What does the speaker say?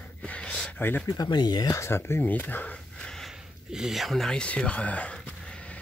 Alors il a plu pas mal hier, c'est un peu humide. Et on arrive sur